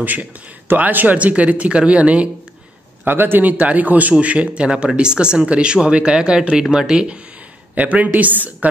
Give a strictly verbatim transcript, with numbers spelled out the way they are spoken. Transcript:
છે. તો આ છે અરજી કઈ રીતથી કરવી અને અગત્યની તારીખો શું છે તેના પર ડિસ્કશન કરીશું. હવે કયા કયા ટ્રેડ માટે એપ્રેન્ટિસ.